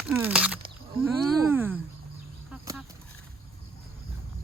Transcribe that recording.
คักๆ